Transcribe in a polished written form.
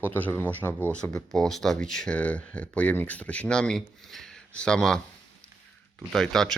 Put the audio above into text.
Po to, żeby można było sobie postawić pojemnik z trocinami. Sama tutaj ta